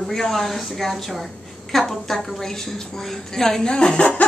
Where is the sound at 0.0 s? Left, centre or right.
Centre.